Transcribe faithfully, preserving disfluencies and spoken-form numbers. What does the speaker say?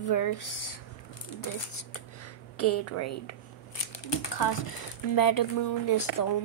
Versus this Gatorade, because Metamoon is the only.